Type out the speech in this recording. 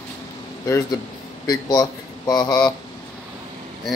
There's the big block Baja.